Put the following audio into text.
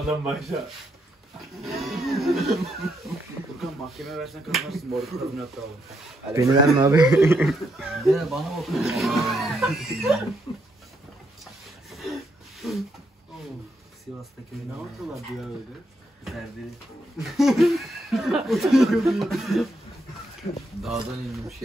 Başla. Furkan mahkemeye versen kazanırsın bu arada tazminat davası. Beni verme abi. Bir de bana bakıyor. Sivas'taki Ne yapıyorlardı ya öyle? Zerdeli. Dağdan indim.